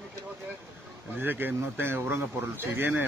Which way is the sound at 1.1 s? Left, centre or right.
Right.